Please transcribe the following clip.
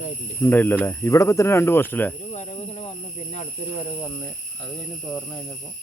ഉണ്ടായില്ലല്ലേ? ഇവിടെ ഇപ്പം തന്നെ രണ്ട് പോസ്റ്റല്ലേ? ഒരു വരവ് ഇങ്ങനെ വന്നു, പിന്നെ അടുത്തൊരു വരവ് വന്ന്, അത് കഴിഞ്ഞ് തോർന്നു കഴിഞ്ഞപ്പോൾ.